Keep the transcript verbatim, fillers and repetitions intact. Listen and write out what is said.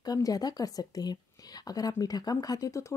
कम ज़्यादा कर सकते हैं। अगर आप मीठा कम खाते हैं तो थोड़ा।